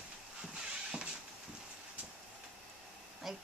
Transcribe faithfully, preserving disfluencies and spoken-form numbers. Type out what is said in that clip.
Like.